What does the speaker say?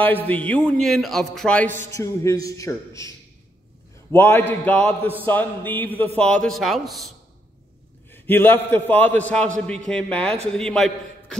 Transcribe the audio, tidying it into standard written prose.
The union of Christ to his church. Why did God the Son leave the Father's house? He left the Father's house and became man so that he might